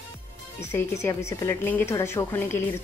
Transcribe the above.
इस तरीके से आप इसे पलट लेंगे थोड़ा शोक होने के लिए।